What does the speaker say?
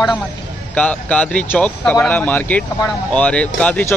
कादरी चौक कबाड़ा market. और कादरी चौक।